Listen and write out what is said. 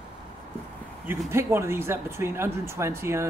You can pick one of these up between 120 and